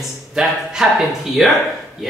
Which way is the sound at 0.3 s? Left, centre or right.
Centre.